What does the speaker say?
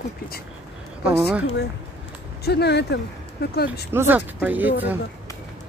Купить. Пластиковые. Что на этом? На кладбище? Ну, завтра поедем. Дорого.